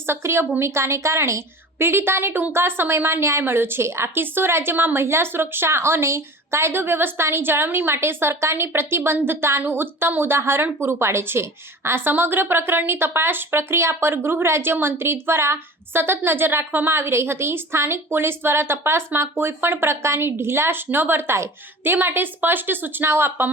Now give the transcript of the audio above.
સક્રિય ભૂમિકાને કારણે પીડિતાને ટૂંકા સમયમાં ન્યાય મળ્યો છે. આ કિસ્સો રાજ્યમાં મહિલા સુરક્ષા અને કાયદો વ્યવસ્થાની જાળવણી માટે સરકારની પ્રતિબદ્ધતાનું ઉત્તમ ઉદાહરણ પૂરું પાડે છે. આ સમગ્ર પ્રકરણની તપાસ પ્રક્રિયા પર ગૃહ રાજ્ય મંત્રી દ્વારા સતત નજર રાખવામાં આવી રહી હતી. સ્થાનિક પોલીસ દ્વારા તપાસમાં કોઈ પણ પ્રકારની ઢીલાશ ન વર્તાય તે માટે સ્પષ્ટ સૂચનાઓ આપવામાં.